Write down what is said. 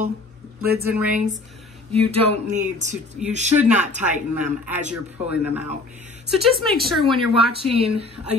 Lids and rings, you don't need to, you should not tighten them as you're pulling them out. So just make sure when you're watching a